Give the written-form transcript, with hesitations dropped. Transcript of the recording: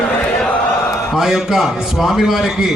ఆ యొక్క స్వామివారికి.